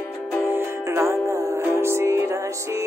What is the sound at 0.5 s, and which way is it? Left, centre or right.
Music, right.